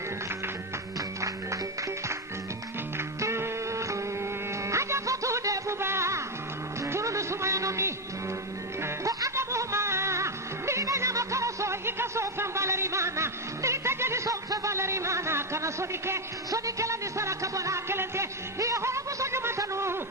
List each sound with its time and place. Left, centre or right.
3.2 s music: right